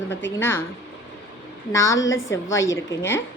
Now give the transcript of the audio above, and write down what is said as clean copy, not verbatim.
பார்த்திங்கன்னா 4ல் செவ்வாய் இருக்குங்க.